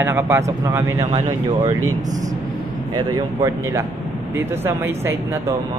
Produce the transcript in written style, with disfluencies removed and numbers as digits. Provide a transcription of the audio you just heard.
Nakapasok na kami ng New Orleans. Ito yung port nila. Dito sa may side na to, mga